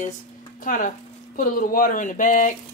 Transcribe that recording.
Is kind of put a little water in the bag.